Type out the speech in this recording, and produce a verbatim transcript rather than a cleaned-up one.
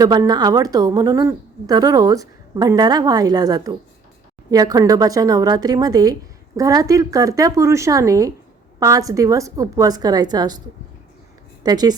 खंडोबांना आवडतो म्हणून दररोज भंडारा व्हायला जातो. या खंडोबाच्या नवरात्रीमध्ये घरातील कर्त्या पुरुषाने पाच दिवस उपवास करायचा असतो. त्याची.